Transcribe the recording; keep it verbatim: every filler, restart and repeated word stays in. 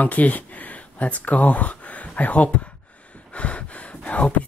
Monkey. Let's go. I hope. I hope he's